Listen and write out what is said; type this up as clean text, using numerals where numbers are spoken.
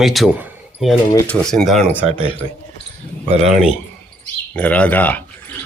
મીઠું, એનું મીઠું સિંધાણું સાટે હોય રાણી ને રાધા.